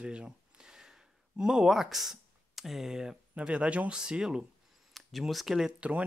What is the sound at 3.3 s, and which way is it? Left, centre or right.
Speech, centre.